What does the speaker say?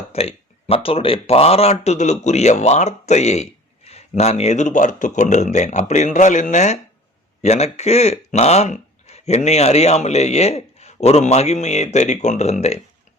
மற்றவருடைய பாராட்டுதலுக்குரிய வார்த்தையை நான் எதிர்பார்த்து கொண்டிருந்தேன். அப்படி என்றால் என்ன? எனக்கு நான் என்னை அறியாமலேயே ஒரு மகிமையை தேடிக்கொண்டிருந்தேன்.